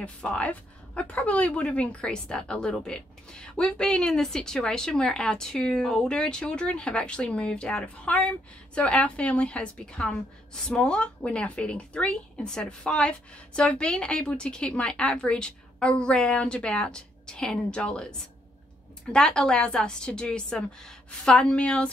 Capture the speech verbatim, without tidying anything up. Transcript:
Of five, I probably would have increased that a little bit. We've been in the situation where our two older children have actually moved out of home, so our family has become smaller. We're now feeding three instead of five. So I've been able to keep my average around about ten dollars. That allows us to do some fun meals.